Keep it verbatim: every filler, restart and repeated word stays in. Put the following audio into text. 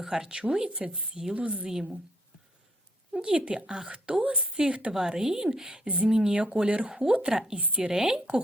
Харчується цілу зиму. Діти, а хто з цих тварин змінює колір хутра із сіренького?